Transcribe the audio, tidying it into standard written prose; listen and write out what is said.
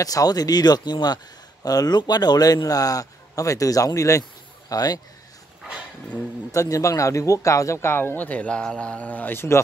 6 thì đi được, nhưng mà lúc bắt đầu lên là nó phải từ gióng đi lên. Đấy. Tất nhiên bác nào đi guốc cao, dép cao cũng có thể là ấy xuống được.